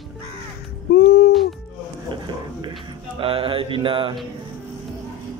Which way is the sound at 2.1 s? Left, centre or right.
Centre.